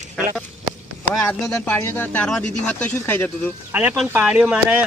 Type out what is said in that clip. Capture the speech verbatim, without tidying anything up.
હવે આજનો દન પાડીઓ તો તારવા દીધી હોત તો શું ખાઈ જતું તું? અરે પણ પાડ્યો મારે.